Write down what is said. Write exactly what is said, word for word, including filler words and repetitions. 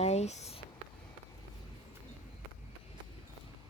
Guys.